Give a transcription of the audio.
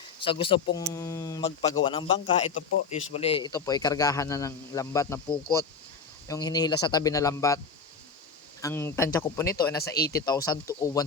Sa gusto pong magpagawa ng bangka, ito po, usually ito po ay kargahan na ng lambat na pukot. Yung hinihila sa tabi na lambat. Ang tansya ko po nito ay nasa 80,000 to.